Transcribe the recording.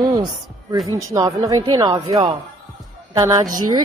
Uns por R$ 29,99, ó. Da Nadir,